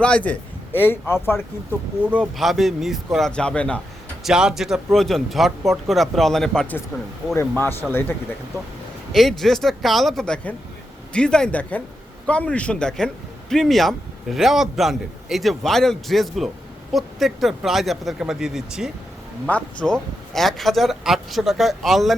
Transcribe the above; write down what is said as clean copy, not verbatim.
প্রাইজে। এই অফার কিন্তু কোনোভাবে মিস করা যাবে না। যার যেটা প্রয়োজন ঝটপট করে আপনারা অনলাইনে পারচেস করেন। ওরে মার্শাল্লাহ, এটা কি দেখেন তো, এই ড্রেসটার কালারটা দেখেন, ডিজাইন দেখেন, কম্বিনেশন দেখেন, প্রিমিয়াম রেওয়াত ব্র্যান্ডের এই যে ভাইরাল ড্রেসগুলো প্রত্যেকটার প্রাইস আপনাদেরকে আমরা দিয়ে দিচ্ছি মাত্র 1800 টাকায় অনলাইন।